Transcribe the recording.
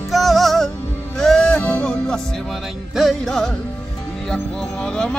Cavalo, recolho a semana inteira e acomodo a